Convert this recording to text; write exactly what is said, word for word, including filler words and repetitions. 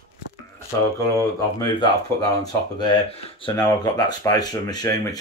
So I've got all, I've moved that, I've put that on top of there. So now I've got that space for a machine, which